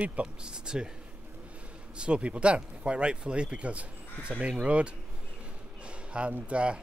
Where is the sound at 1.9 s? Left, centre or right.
Centre.